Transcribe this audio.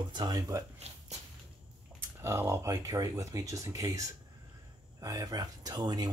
The time, but I'll probably carry it with me just in case I ever have to tow anyone.